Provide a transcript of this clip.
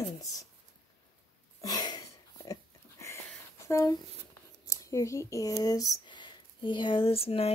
So here he is. He has this nice